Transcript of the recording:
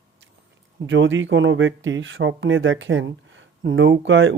যদি কোনো ব্যক্তি স্বপ্নে দেখেন নৌকায়।